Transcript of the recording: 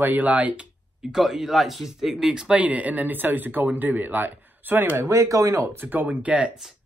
Where you like, you got, you like, they explain it and then they tell you to go and do it. Like, so anyway, we're going up to go and get